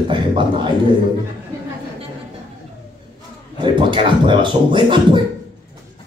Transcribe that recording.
Estás en Banay, le digo. Porque las pruebas son buenas, pues.